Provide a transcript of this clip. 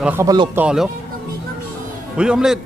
เราเข้ามาหลบต่อแล้ว ตรงนี้ก็มี เฮ้ยออมเล็ต